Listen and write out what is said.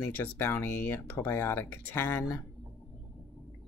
Nature's Bounty Probiotic 10.